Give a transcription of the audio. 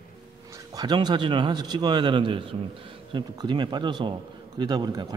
과정 사진을 하나씩 찍어야 되는데 좀 선생님 또 그림에 빠져서 그리다 보니까.